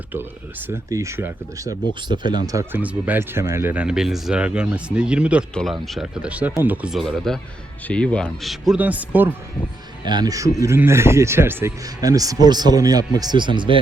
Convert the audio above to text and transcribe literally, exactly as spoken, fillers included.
Dolar arası değişiyor arkadaşlar. Boksta falan taktığınız bu bel kemerleri, hani belinize zarar görmesin diye yirmi dört dolarmış arkadaşlar. on dokuz dolara da şeyi varmış. Buradan spor, yani şu ürünlere geçersek, yani spor salonu yapmak istiyorsanız ve